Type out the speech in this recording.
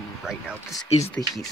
Right now. This is the heat.